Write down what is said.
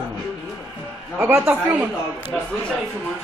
Agora tá filmando. Deixa aí filmando.